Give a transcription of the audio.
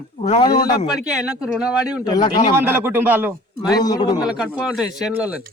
ఎల్లప్పటికీ ఆయనకు రుణపడి ఉంటాం. ఎన్ని వందల కుటుంబాలు? 300 కడుపు ఉంటాయి చేనులలో.